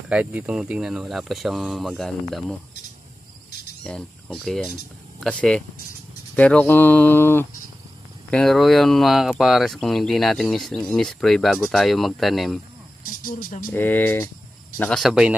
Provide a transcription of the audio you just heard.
Kahit dito mo tingnan, wala pa siyang maganda mo. Yan, okay yan. Kasi, pero yan mga kapares, kung hindi natin in-spray bago tayo magtanim, eh, nakasabay na.